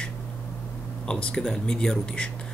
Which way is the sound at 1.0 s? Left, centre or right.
Centre.